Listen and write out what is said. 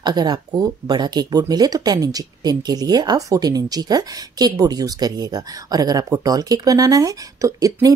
अगर आपको बड़ा केक बोर्ड मिले तो 10 इंची टिन के लिए आप 14 इंची का cake board use करिएगा, और अगर आपको टॉल केक बनाना है तो इतने।